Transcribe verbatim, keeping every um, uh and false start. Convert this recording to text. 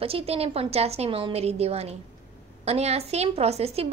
પછી તેને પણ ચાસણીમાં ઉમેરી દેવાની અને આ સેમ પ્રોસેસથી.